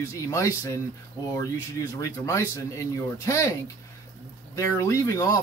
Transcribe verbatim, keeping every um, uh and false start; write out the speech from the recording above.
Use E-mycin or you should use erythromycin in your tank, they're leaving off.